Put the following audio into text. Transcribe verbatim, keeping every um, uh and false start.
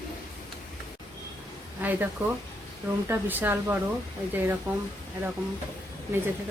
এই দেখো, রুমটা বিশাল বড়। এই যে এরকম এরকম নিচে থেকে।